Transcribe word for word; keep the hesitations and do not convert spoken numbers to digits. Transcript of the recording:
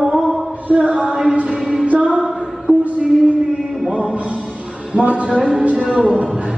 我是爱情长，故事的我，马成就。